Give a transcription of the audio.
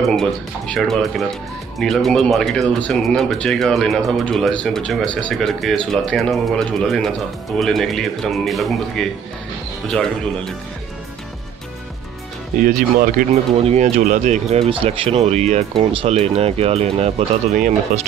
गुंबद शर्ट वाला कलर, नीला गुंबद मार्केट है, तो उधर से हमने ना बच्चे का लेना था वो झूला, जिसमें बच्चों को ऐसे ऐसे करके सुलाते हैं ना, वो वाला झूला लेना था। तो वो लेने के लिए फिर हम नीला गुंबद गए, तो जाके झूला लेते हैं। ये जी मार्केट में पहुंच गए हैं, झूला देख रहे हैं, अभी सिलेक्शन हो रही है, कौन सा लेना है क्या लेना है पता तो नहीं है, हमें फर्स्ट।